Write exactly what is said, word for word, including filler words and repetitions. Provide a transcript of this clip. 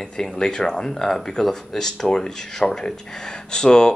Anything later on uh, because of the storage shortage. So.